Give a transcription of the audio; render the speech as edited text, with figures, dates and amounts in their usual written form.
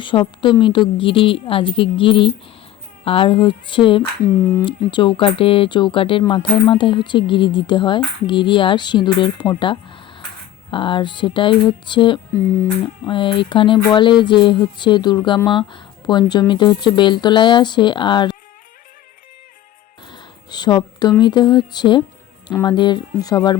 সপ্তমী তো গিরি, আজকে গিরি। আর হচ্ছে চৌকাটের মাথায় মাথায় হচ্ছে গিরি দিতে হয়, গিরি আর সিঁদুরের ফোঁটা। আর সেটাই হচ্ছে এখানে বলে যে হচ্ছে দুর্গা মা পঞ্চমীতে হচ্ছে বেলতলায় আসে, আর সপ্তমীতে হচ্ছে আমাদের সবার।